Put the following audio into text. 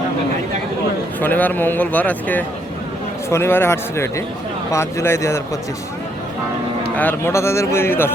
শনিবার, মঙ্গলবার, আজকে শনিবারে হাট ছিল এটি, 5 জুলাই 2025। আর মোটা তাদের উপযোগী।